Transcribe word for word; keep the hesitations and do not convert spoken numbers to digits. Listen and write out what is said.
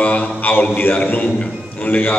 Va a olvidar nunca, un legado.